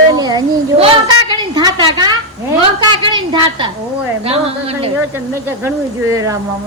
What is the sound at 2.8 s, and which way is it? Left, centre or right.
Speech, centre.